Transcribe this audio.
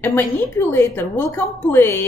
A manipulator will complain.